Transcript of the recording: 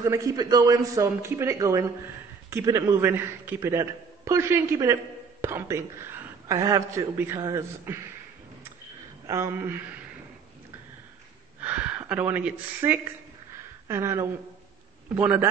Gonna keep it going, so I'm keeping it going, keeping it moving, keeping it pushing, keeping it pumping. I have to because I don't want to get sick and I don't want to die.